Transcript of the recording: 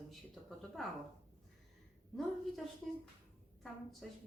Mi się to podobało. No widocznie tam coś.